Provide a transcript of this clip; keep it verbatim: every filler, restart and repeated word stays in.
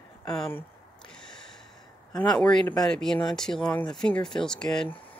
Um, I'm not worried about it being on too long. The finger feels good.